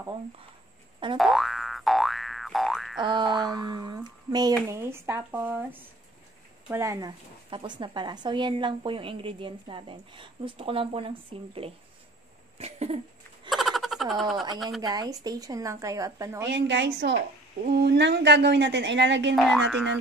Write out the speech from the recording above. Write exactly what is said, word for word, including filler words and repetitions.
Akong, ano to? Um, mayonnaise. Tapos, wala na. Tapos na pala. So, yan lang po yung ingredients natin. Gusto ko lang po ng simple. So, ayan guys. Stay tuned lang kayo at panood. Ayan guys. So, unang gagawin natin ay lalagyan muna natin ng